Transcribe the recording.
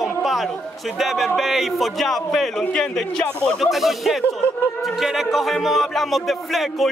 Un palo. Soy de bebé y follar pelo, ¿entiendes, chapo? Yo te doy esto. Si quieres cogemos, hablamos de fleco.